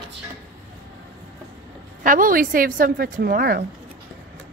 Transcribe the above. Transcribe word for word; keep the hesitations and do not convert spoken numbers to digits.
How about we save some for tomorrow?